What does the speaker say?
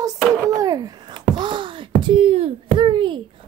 Ziggler. 1, 2, 3.